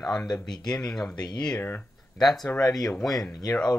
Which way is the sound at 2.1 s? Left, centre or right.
Centre.